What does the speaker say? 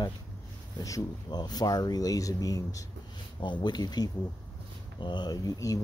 And shoot fiery laser beams on wicked people. You evil.